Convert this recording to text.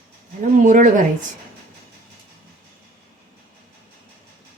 ह्याला मुरड भरायची.